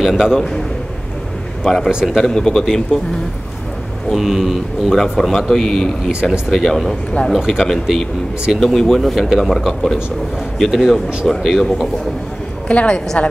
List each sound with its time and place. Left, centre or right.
0.0 s a man's voice: centre
1.6 s speech: centre
2.6 s speech: centre
4.1 s speech: centre
5.5 s speech: centre
7.3 s speech: centre
8.5 s speech: centre
12.6 s a woman's voice: left